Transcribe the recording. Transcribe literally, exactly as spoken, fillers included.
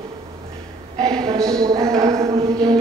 Έκφραση που ο κάθε άνθρωπος δικαιούται.